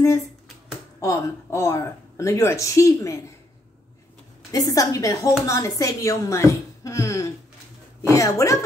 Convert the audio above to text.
Or your achievement. This is something you've been holding on and saving your money. Yeah, whatever.